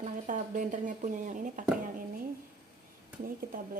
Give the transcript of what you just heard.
Karena kita blendernya punya yang ini, pakai yang ini. Ini kita blender.